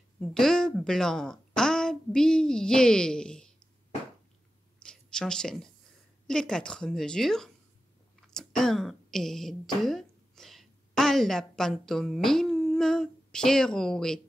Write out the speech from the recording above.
De blanc habillé. J'enchaîne les quatre mesures. 1 et 2. À la pantomime, Pierrot est